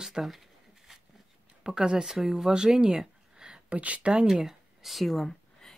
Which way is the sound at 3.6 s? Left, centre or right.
Right.